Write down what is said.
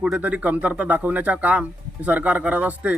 कुठेतरी कमतरता दाखवण्याचे काम हे सरकार करत असते.